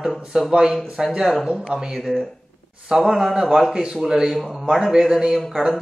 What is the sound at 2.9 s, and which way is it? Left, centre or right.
Speech, centre.